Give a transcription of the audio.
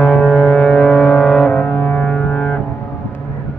(no speech)